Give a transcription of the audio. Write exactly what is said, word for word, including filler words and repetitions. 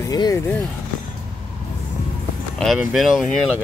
Here, dude. I haven't been over here like.